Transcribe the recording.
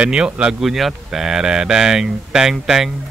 Yuk lagunya teng teng teng.